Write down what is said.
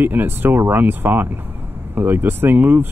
And it still runs fine. Like, this thing moves.